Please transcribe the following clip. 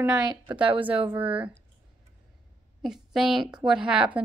Night, but that was over, I think what happened.